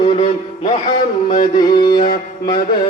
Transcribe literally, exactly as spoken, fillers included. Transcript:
Mohammadia.